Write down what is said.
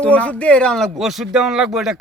ওষুধ দিয়ে এরান লাগবো। ওষুধ দেওয়ান লাগবো এটা।